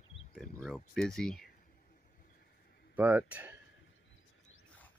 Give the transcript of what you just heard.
Been real busy, but